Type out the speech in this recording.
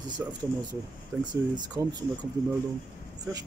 Das ist ja öfter mal so. Denkst du, jetzt kommt's und da kommt die Meldung. Verspätung.